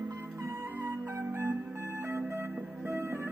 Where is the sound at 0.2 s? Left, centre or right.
Right.